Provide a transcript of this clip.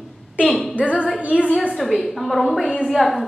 Tin. This is the easiest way. நம்ம ரொம்ப ஈஸியாக இருக்கும்.